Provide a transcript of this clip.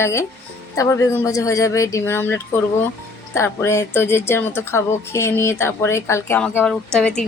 লাগে। তারপর বেগুন ভাজা হয়ে যাবে, ডিমের অমলেট করব, তারপরে তো যে যার মতো খাবো, খেয়ে নিয়ে তারপরে কালকে আমাকে আবার উঠতে হবে।